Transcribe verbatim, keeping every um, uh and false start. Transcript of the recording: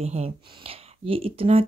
हैं। ये इतना।